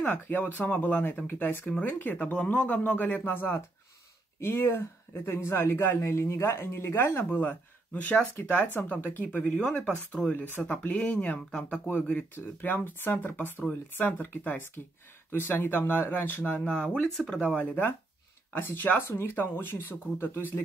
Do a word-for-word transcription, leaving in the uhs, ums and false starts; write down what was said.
Я вот сама была на этом китайском рынке, это было много-много лет назад. И это, не знаю, легально или нелегально было, но сейчас китайцам там такие павильоны построили с отоплением, там такое, говорит, прям центр построили, центр китайский. То есть они там на, раньше на, на улице продавали, да, а сейчас у них там очень все круто. То есть для